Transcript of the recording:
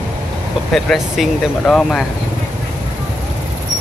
ប្រភេទ racing តែម្ដងបាទ។